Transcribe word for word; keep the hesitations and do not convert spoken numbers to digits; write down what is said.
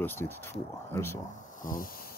Plus nittiotvå, är det så? Ja.